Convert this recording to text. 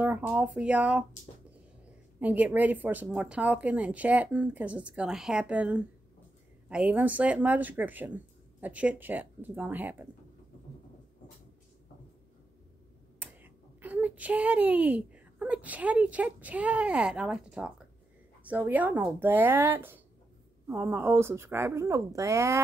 Haul for y'all. And get ready for some more talking and chatting, because it's going to happen. I even said in my description, a chit chat is going to happen. I'm a chatty. I'm a chatty chat chat. I like to talk. So y'all know that. All my old subscribers know that.